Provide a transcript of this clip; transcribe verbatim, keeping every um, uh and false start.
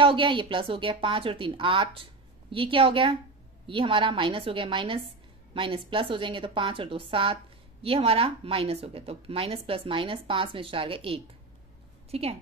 हो गया, ये प्लस हो गया, पांच और तीन आठ, ये क्या हो गया, ये हमारा माइनस हो गया, minus minus plus हो जाएंगे तो पांच और दो सात, ये हमारा माइनस हो गया तो minus plus minus पांच में चार गए एक, ठीक है।